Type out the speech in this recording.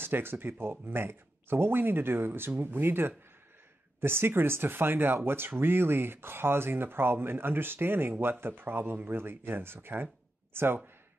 Mistakes that people make. So what we need to do is the secret is to find out what's really causing the problem and understanding what the problem really is, okay? So